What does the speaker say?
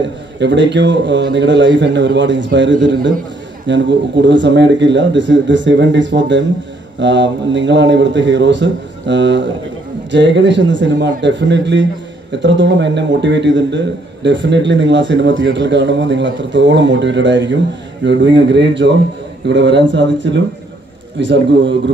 എവിടേക്കോ നിങ്ങളുടെ ലൈഫ് എന്നെ ഒരുപാട് ഇൻസ്പയർ ചെയ്തിട്ടുണ്ട്. ഞാൻ കൂടുതൽ സമയം എടുക്കില്ല. This event is for them. നിങ്ങളാണ് ഇവിടുത്തെ ഹീറോസ്. ജയഗണേഷ് എന്ന സിനിമ ഡെഫിനറ്റ്ലി എത്രത്തോളം എന്നെ മോട്ടിവേറ്റ് ചെയ്തിട്ടുണ്ട്. ഡെഫിനറ്റ്ലി നിങ്ങൾ ആ സിനിമ തിയേറ്ററിൽ കാണുമ്പോൾ നിങ്ങൾ അത്രത്തോളം മോട്ടിവേറ്റഡ് ആയിരിക്കും. You are doing a great job. ഇവിടെ വരാൻ സാധിച്ചാലും വിസാർഡ് ഗ്രൂപ്പ്.